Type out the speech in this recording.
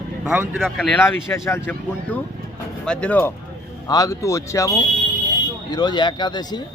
భగవంతుడి యొక్క లీలా విశేషాలు చెప్పుకుంటూ మధ్యలో ఆగుతూ వచ్చాము. ఈరోజు ఏకాదశి.